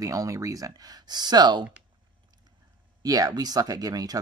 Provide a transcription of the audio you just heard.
The only reason. So, yeah, we suck at giving each other.